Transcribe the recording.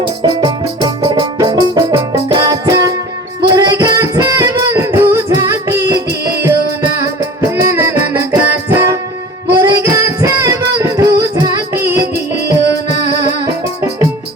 কাঁচা বড়ই গাছে বন্ধু ঝাঁকি দিও না, না না না না, কাঁচা বড়ই গাছে বন্ধু ঝাঁকি দিও না।